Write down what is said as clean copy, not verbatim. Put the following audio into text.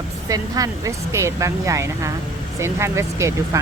เซ็นทรัลเวสเกตบางใหญ่นะคะ เซ็นทรัลเวสเกตอยู่ฝั่ง